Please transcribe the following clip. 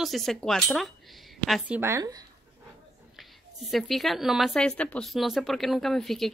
Hice 4. Así van. Si se fijan, nomás a este, pues no sé por qué nunca me fijé.